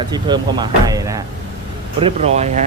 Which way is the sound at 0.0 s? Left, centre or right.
Centre.